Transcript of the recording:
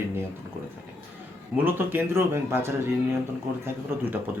ঋণ নিয়ন্ত্রণ করে থাকে। মূলত কেন্দ্রীয় ব্যাংক বাজারে ঋণ নিয়ন্ত্রণ করে থাকে হলো দুইটা পদ্ধতি।